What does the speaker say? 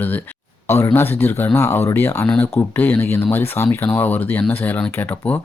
அவர் என்ன செஞ்சுருக்காருன்னா, அவருடைய அண்ணனை கூப்பிட்டு எனக்கு இந்த மாதிரி சாமி கனவாக வருது, என்ன செய்யலான்னு கேட்டப்போ.